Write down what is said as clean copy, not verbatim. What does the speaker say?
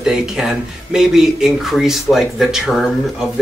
They can maybe increase like the term of